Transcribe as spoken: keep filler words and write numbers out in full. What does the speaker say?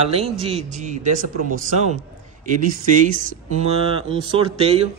Além de, de, dessa promoção, ele fez uma, um sorteio.